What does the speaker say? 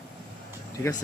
ঠিক আছে।